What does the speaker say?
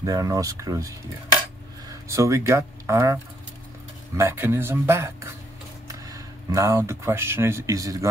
There are no screws here. So we got our mechanism back. Now the question is, is it